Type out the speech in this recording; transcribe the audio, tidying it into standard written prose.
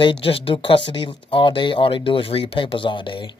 They just do custody all day. All they do is read papers all day.